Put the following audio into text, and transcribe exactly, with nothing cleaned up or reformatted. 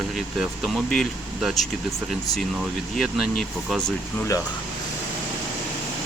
Грітий автомобіль, датчики диференційного від'єднані, показують в нулях.